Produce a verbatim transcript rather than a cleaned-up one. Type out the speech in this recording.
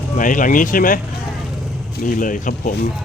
ไหนหลังนี้ใช่ไหม นี่เลยครับผม